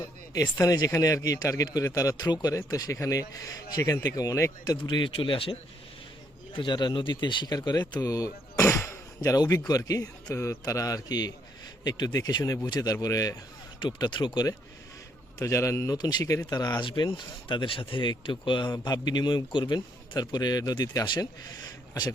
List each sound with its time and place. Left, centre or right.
0.6 s speech: left
2.1 s speech: left
4.9 s speech: left
6.5 s speech: left
7.5 s speech: left
10.3 s speech: left
13.8 s speech: left
15.4 s a man's voice: left
16.0 s speech: left
16.2 s speech: left
16.8 s speech: left
18.7 s speech: left
19.5 s speech: left
20.1 s speech: left